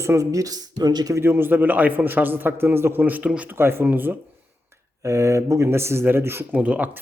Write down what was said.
Bir önceki videomuzda böyle iPhone'u şarjda taktığınızda konuşturmuştuk iPhone'unuzu. Bugün de sizlere düşük modu aktif.